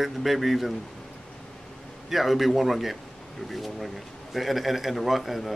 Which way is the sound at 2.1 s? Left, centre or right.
Centre.